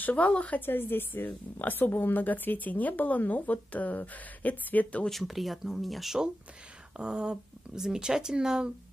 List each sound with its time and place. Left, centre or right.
0.0 s a woman's voice: left
0.6 s a woman's voice: left
5.0 s speech: centre
7.0 s speech: centre